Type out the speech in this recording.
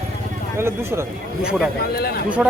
এগুলো 200 টাকা। 200 টাকা, 200।